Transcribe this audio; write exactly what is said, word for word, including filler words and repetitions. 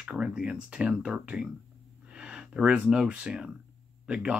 Corinthians ten thirteen. There is no sin that God